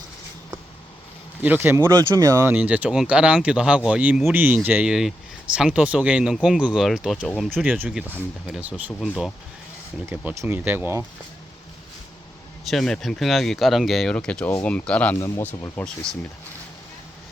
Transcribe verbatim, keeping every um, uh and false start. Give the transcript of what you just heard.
이렇게 물을 주면 이제 조금 깔아앉기도 하고 이 물이 이제 이 상토 속에 있는 공극을 또 조금 줄여주기도 합니다. 그래서 수분도 이렇게 보충이 되고 처음에 평평하게 깔은 게 이렇게 조금 깔아앉는 모습을 볼 수 있습니다.